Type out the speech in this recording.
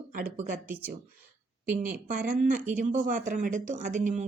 അടുപ്പ് കത്തിച്ചു. പിന്നെ പരന്ന ഇരുമ്പ് പാത്രമെടുത്തു അതിന്.